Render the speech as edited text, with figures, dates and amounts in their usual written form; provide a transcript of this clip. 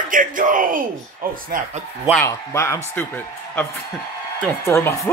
Freaking go! Oh, snap. Wow. I'm stupid. I'm don't throw my